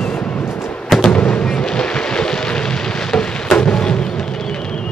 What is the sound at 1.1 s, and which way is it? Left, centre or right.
Fireworks, left.